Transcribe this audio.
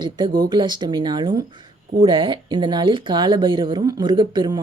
கோகுலாஷ்டமி நாளும் கூட. இந்த நாளில் கால பைரவரும் முருகப்பெருமானும்.